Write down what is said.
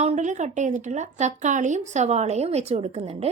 റൗണ്ടിൽ കട്ട് ചെയ്തിട്ടുള്ള തക്കാളിയും സവാളയും വെച്ച് കൊടുക്കുന്നുണ്ട്.